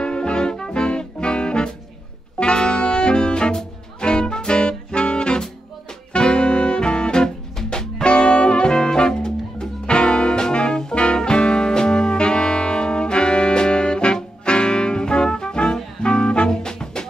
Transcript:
(no speech)